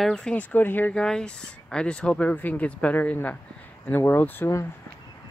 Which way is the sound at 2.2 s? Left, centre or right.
Left.